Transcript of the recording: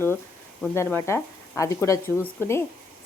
ఉందన్నమాట. అది కూడా చూసుకుని.